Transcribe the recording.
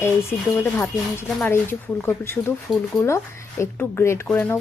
এই সিদ্ধ বলতে ভাপিয়ে নিয়েছিলাম। আর এই যে ফুলকপির শুধু ফুলগুলো একটু গ্রেট করে নেবো।